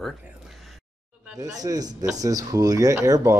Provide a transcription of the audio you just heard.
This is Julia Herbin.